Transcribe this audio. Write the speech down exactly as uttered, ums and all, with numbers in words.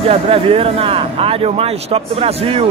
André Vieira na rádio mais top do Brasil.